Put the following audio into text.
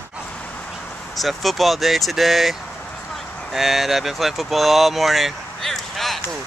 It's a football day today, and I've been playing football all morning.